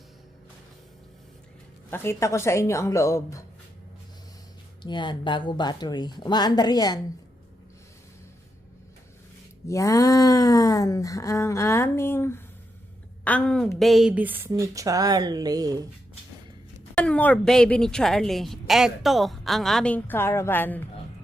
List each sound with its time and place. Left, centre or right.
1.9 s speech: centre
4.8 s speech: centre
9.6 s a woman's voice: centre
16.9 s a woman's voice: centre